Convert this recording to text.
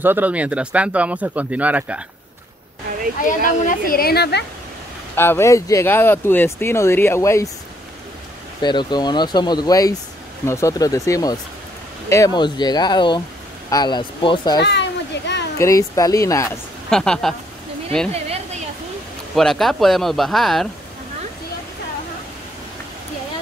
Nosotros mientras tanto vamos a continuar acá. Ahí andan unas sirenas, ¿ves? Habéis llegado a tu destino, diría Waze. Pero como no somos Waze, nosotros decimos, hemos llegado a las pozas cristalinas. Miren. Verde y azul. Por acá podemos bajar. Ajá, sí, aquí se baja.